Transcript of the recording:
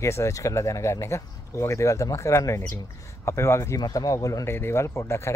එකේ සර්ච් කරලා දැනගන්න එක. ඔය වගේ දේවල් තමයි කරන්න වෙන්නේ. ඉතින් අපේ වගකීම තමයි ඔයගොල්ලන්ට මේ දේවල් පොඩ්ඩක් හරි.